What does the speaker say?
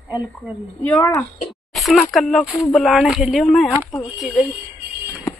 यो वाला। इसमें कल्लो को बुलाने के लिए मैं यहाँ पहुंची गई।